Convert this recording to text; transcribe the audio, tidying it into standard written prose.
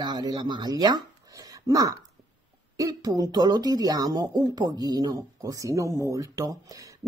La maglia, ma il punto lo tiriamo un pochino così, non molto.